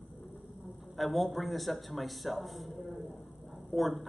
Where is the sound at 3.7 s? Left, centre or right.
Centre.